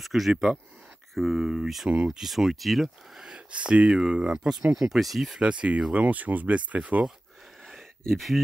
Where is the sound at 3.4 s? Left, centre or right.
Right; by 4.9 s centre.